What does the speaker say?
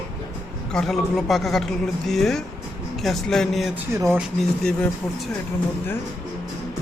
কাঁঠালগুলো, পাকা কাঁঠালগুলো দিয়ে ক্যাঁচলায় নিয়েছি, রস নিচ দিয়ে বের পড়ছে এটার মধ্যে।